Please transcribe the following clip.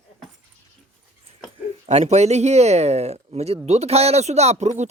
आणि पहिले हे म्हणजे दूध खायला सुद्धा अप्रूप.